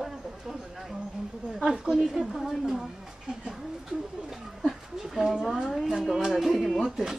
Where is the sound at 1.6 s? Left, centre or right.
Centre.